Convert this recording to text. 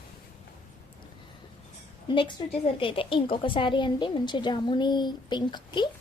Next వచ్చేసరికి అయితే ఇంకొక శారీ అండి, మంచి జాముని పింక్కి.